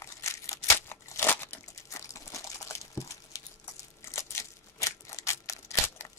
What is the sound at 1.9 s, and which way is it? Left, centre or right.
Crunch, left.